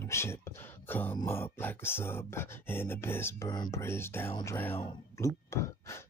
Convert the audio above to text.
Ship come up like a sub in abyss, burn bridge down, drown, bloop.